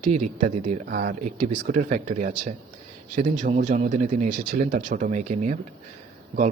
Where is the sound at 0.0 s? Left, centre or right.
Right.